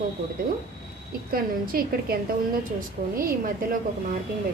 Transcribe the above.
పోకూడదు. ఇక్కడ నుంచి ఇక్కడికి ఎంత ఉందో చూసుకొని ఈ మధ్యలో ఒక మార్కింగ్.